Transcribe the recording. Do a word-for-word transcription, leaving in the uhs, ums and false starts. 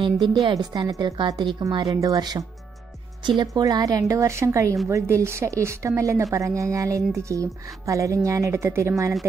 എന്തിന്റെ അടിസ്ഥാനത്തിൽ കാത്തിരിക്കും ആ രണ്ടു വർഷം? ചിലപ്പോൾ ആ രണ്ടു വർഷം കഴിയുമ്പോൾ ദിൽഷ ഇഷ്ടമല്ലെന്ന് പറഞ്ഞാൽ ഞാൻ എന്ത് ചെയ്യും? പലരും ഞാൻ എടുത്ത തീരുമാനം.